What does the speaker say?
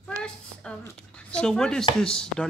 First, So what is this?